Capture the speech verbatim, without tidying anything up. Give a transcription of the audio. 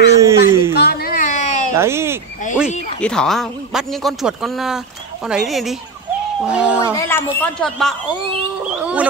Bạn con nữa này. Đấy. Đấy. Ui, đi thỏ bắt những con chuột con con ấy đi đi. Wow. Ui, đây là một con chuột bọ. Ui,